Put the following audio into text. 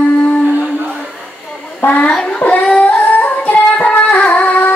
បានភ្លឺជ្រះថ្លា។